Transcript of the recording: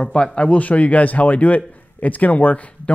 But I will show you guys how I do it. It's gonna work.